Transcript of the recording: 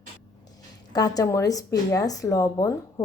কাঁচামরিচ, পেঁয়াজ, লবণ।